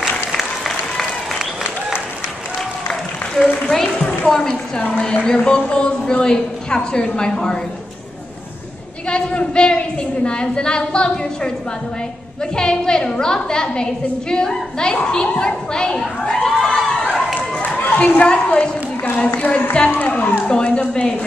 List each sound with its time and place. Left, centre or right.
0.3 s applause: centre
2.9 s applause: centre
4.3 s a woman's voice: centre
4.7 s a woman's voice: left
9.1 s a woman's voice: left
12.5 s a woman's voice: centre
17.7 s a woman's voice: left